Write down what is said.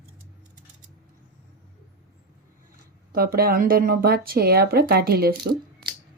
તો આપણે અંદરનો ભાગ છે એ આપણે કાઢી લેશું.